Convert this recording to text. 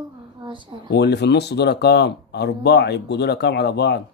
10. واللي في النص دول كام؟ 4. يبقوا دول كام على بعض؟